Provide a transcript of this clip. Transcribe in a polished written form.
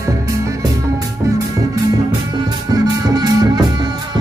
(no speech)